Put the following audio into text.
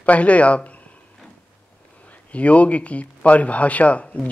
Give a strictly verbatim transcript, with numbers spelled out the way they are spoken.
पहले आप योग की परिभाषा।